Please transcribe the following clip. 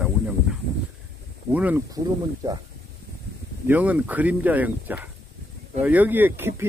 운영사. 운은 구름문자, 영은 그림자 영자. 여기에 깊이.